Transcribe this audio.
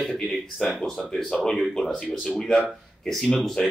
Que tiene que estar en constante desarrollo y con la ciberseguridad, que sí me gustaría.